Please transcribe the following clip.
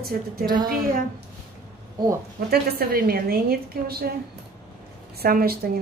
Цветотерапия. Да. О, вот это современные нитки уже. Самые что ни